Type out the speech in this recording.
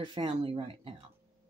Family right now.